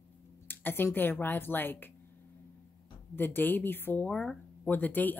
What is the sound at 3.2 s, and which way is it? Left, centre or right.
Speech, left.